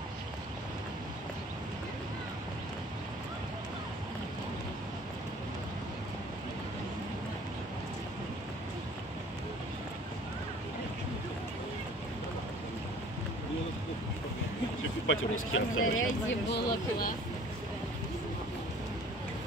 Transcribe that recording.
Потерлась к херам собачьим. Зарядье было классно.